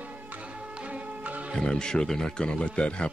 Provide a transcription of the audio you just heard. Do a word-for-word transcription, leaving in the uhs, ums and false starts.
And I'm sure they're not gonna let that happen.